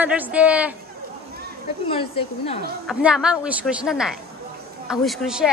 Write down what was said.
Mother's Day. Happy Mother's Day kobi na. Apni ama wish kurise na nai? Wish kurise.